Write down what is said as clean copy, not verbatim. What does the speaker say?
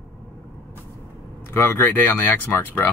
Go have a great day on the Xmarks, bro.